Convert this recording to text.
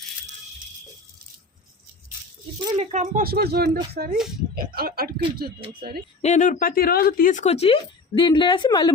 ఇప్పుడు నేను కంపోస్ట్ కూడా చూడండి ఒకసారి, అటుకులు చూద్దాం ఒకసారి. నేను ప్రతిరోజు తీసుకొచ్చి దీంట్లో వేసి మళ్ళీ.